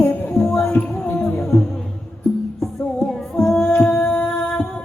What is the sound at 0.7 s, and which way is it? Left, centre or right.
Music, left.